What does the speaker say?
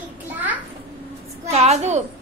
కాదు.